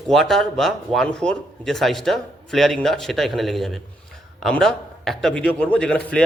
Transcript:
Quarter বা 1/4 যে সাইজটা ফ্লেয়ারিং নাট সেটা এখানে লেগে যাবে। আমরা একটা ভিডিও করব যেখানে।